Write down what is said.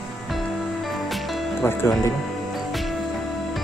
Tempat grounding.